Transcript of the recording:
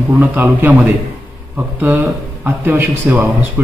संपूर्ण तालुक्यामध्ये फक्त अत्यावश्यक सेवा हॉस्पिटल.